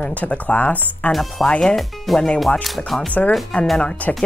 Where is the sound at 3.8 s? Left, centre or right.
Left.